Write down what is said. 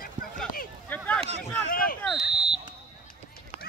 Get back, Sanders!